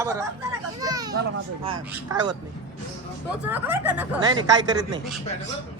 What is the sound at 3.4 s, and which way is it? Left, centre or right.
A woman's voice, centre.